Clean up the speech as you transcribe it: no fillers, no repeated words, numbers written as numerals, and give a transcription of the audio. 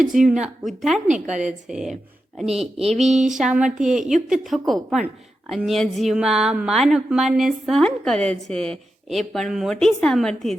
જીવના ઉદ્ધારને કરે છે અને એવી સામર્થ્ય યુક્ત થકો પણ અન્ય જીવમાં માન અપમાનને સહન કરે છે, એ પણ મોટી સામર્થ્ય.